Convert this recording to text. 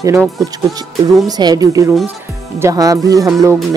कुछ कुछ रूम्स है, ड्यूटी रूम्स, जहाँ भी हम लोग।